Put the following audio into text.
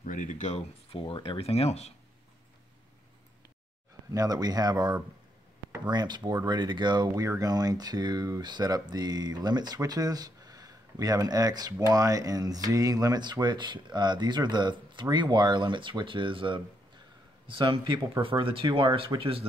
Ready to go for everything else. Now that we have our RAMPZ board ready to go, we are going to set up the limit switches. We have an X, Y, and Z limit switch. These are the 3-wire limit switches. Some people prefer the 2-wire switches.